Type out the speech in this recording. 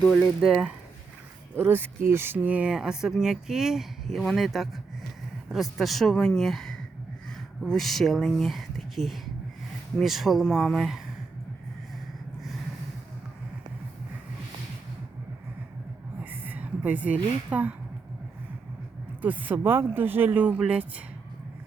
Долі, де розкішні особняки, і вони так розташовані в ущелині такій між холмами. Ось базиліка. Тут собак дуже люблять.